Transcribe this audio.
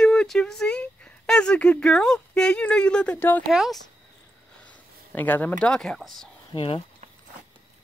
Doing, Gypsy? That's a good girl. Yeah, you know you love that dog house. And got them a dog house, you know.